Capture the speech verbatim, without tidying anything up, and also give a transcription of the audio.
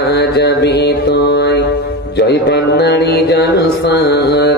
যাবি তুই জয় পান্নাড়ি জলসা।